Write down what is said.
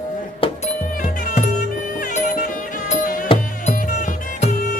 (no speech)